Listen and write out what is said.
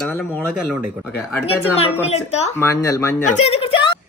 നല്ല മുളക് എല്ലാം ഉണ്ടായിക്കോട്ടെ. ഓക്കെ, അടുത്തായിട്ട് നമ്മൾ കുറച്ച് മഞ്ഞൾ.